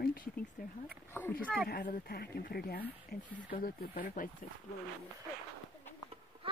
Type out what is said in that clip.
She thinks they're hot. We just got her out of the pack and put her down, and she just goes up to the butterflies and starts blowing them.